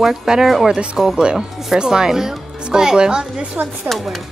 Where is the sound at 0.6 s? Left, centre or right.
Centre.